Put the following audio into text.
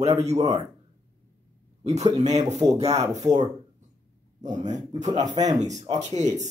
Whatever you are. We putting man before God, before, come on, man. We put our families, our kids.